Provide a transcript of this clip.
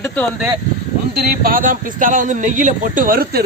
அடுத்து வந்து முந்திரி, பாதாம், பிஸ்தாலாம் வந்து நெய்யில போட்டு வறுத்து.